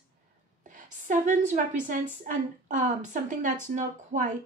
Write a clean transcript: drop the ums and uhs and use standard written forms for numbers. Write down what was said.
Sevens represents something that's not quite